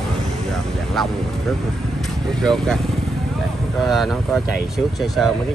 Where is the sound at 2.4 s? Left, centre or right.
Centre.